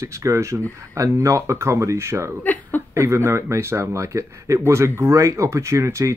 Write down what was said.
Excursion and not a comedy show, even though it may sound like it. It was a great opportunity.